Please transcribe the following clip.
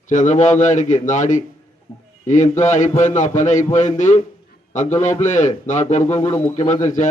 చంద్రబాబు నాయుడికి నాడి ఈయనతో అయిపోయింది, నా పని అయిపోయింది, అందులోపలే నా కొడుకును కూడా ముఖ్యమంత్రి.